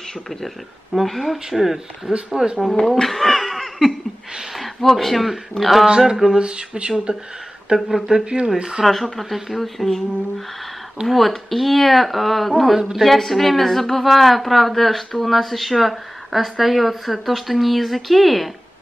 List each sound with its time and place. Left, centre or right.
1.0 s a woman's voice: centre
2.3 s a sound: centre
3.0 s laughter: centre
4.6 s a woman's voice: centre
5.9 s a sound: centre
6.4 s speech: right
8.8 s a woman's voice: centre
11.1 s a woman's voice: centre